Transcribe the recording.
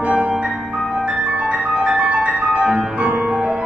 (no speech)